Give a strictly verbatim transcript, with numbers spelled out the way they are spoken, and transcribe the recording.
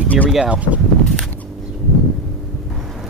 Here we go.